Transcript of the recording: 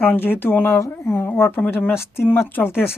কারণ যেহেতু ওনার ওয়ার্ক পারমিটের মেয়াদ 3 মাস চলতেছে।